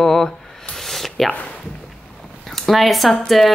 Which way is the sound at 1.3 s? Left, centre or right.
Left.